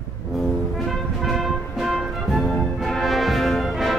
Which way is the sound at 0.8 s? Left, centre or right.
Centre.